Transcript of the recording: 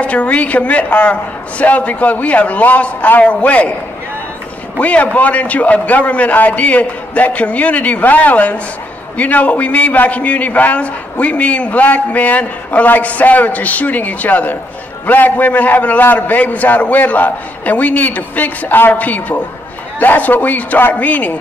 To recommit ourselves because we have lost our way. We have bought into a government idea that community violence, you know what we mean by community violence? We mean black men are like savages shooting each other. Black women having a lot of babies out of wedlock. And we need to fix our people. That's what we start meaning.